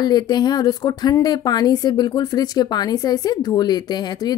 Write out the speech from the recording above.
लेते हैं और इसको ठंडे पानी से, बिल्कुल फ्रिज के पानी से इसे धो लेते हैं। तो ये